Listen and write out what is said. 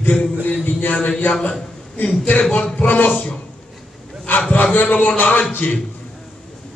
Gërëm leen di ñaanal Yàlla une très bonne promotion à travers le monde entier.